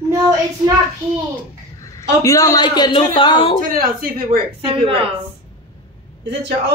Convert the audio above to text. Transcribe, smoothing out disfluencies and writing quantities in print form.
No, it's not pink. Oh, you don't like your new phone? Turn it on. See if it works. See if it works. Is it your old?